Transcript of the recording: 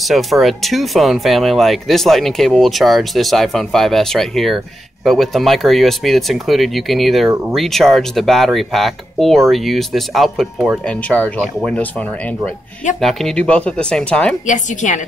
So for a two-phone family, like this lightning cable will charge this iPhone 5S right here. But with the micro USB that's included, you can either recharge the battery pack or use this output port and charge like a Windows phone or Android. Yep. Now, can you do both at the same time? Yes, you can.